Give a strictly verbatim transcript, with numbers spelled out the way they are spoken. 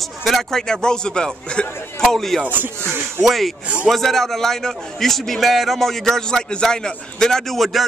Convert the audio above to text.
Then I crank that Roosevelt. Polio. Wait, was that out of lineup? You should be mad. I'm on your girl just like designer. Then I do a dirty.